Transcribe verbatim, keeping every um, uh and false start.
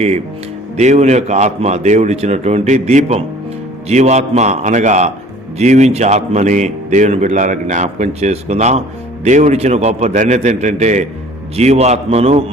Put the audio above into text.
దేవుని యొక్క ఆత్మ, దేవుడిచ్చినటువంటి దీపం. జీవాత్మ అనగా జీవించే ఆత్మని దేవుని బిడ్డలారా జ్ఞాపకం చేసుకుందాం. దేవుడిచ్చిన గొప్ప ధన్యత ఏంటంటే జీవాత్మను.